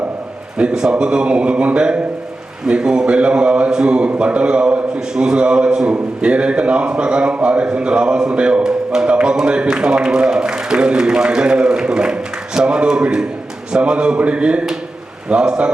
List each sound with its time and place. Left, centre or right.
0.6 s speech: centre